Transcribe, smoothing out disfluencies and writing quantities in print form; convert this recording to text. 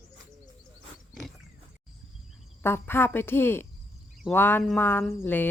ตัดภาพไปที่ วานมานเหล